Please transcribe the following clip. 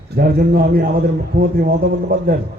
যার জন্য আমি আমাদের মুখ্যমন্ত্রী মমতা বন্দ্যোপাধ্যায়ের।